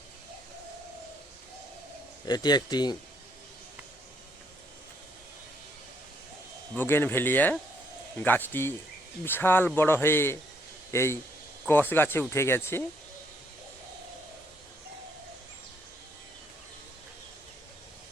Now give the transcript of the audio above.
এটি একটি বোগেনভেলিয়া গাছটি বিশাল বড় হয়ে এই কস গাছে উঠে গেছে।